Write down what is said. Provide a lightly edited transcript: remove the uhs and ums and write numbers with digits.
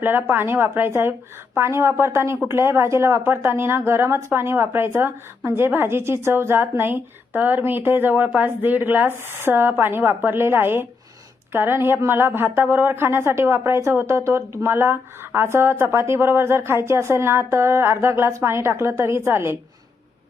आपल्याला पाणी वापरायचं आहे. पाणी वापरताना कुठल्याही भाजीला वापरताना ना गरमच पाणी वापरायचं, म्हणजे भाजीची चव जात नाही. तर मी इथे जवळपास 1.5 ग्लास पाणी वापरलेलं आहे, कारण हे मला भाताबरोबर खाण्यासाठी वापरायचं होतं. तो मला असं चपातीबरोबर जर खायची असेल ना तर अर्धा ग्लास पाणी टाकलं तरी चालेल.